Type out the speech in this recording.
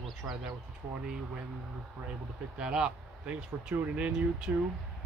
We'll try that with the 20 when we're able to pick that up. Thanks for tuning in, YouTube.